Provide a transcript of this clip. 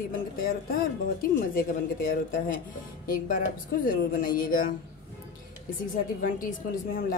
ये बनकर तैयार होता है और बहुत ही मज़े का बनकर तैयार होता है। एक बार आप इसको ज़रूर बनाइएगा। इसी के साथ ही 1 टीस्पून इसमें हम।